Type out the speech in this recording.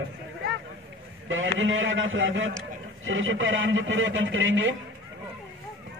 भंवर जी नेहरा का स्वागत श्री सुखाराम जी पूर्व पंच करेंगे।